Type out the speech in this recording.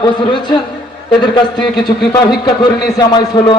বসে রয়েছেন, এদের কাছ থেকে কিছু কৃপা ভিক্ষা করে নিয়েছে আমায় 16।